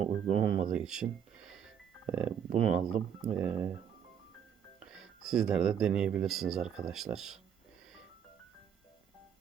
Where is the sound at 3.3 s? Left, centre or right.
Centre.